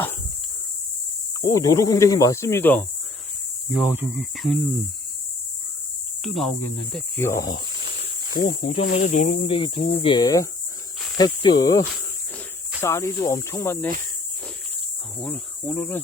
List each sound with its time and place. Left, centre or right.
1.4 s speech: centre
3.8 s insect: centre
6.2 s speech: centre
9.0 s cricket: left
10.0 s speech: centre
12.8 s speech: centre
15.2 s speech: centre